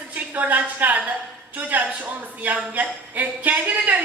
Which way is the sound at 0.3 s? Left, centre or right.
Right.